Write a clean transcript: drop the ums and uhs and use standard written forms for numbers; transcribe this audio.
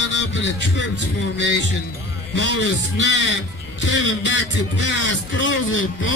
Up in a trips formation. Ball is snapped. Kevin back to pass, throws it.